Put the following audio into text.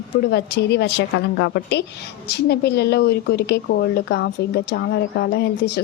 ఇప్పుడు వచ్చేది వర్షాకాలం కాబట్టి చిన్నపిల్లల్లో ఊరికూరికే కోల్డ్, కాఫ్, ఇంకా చాలా రకాల హెల్త్ ఇష్యూస్.